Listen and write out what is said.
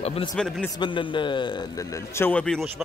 بالنسبة للتوابل واش؟